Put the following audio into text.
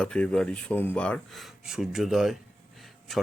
ফেব্রুয়ারি সোমবার, সূর্যোদয়।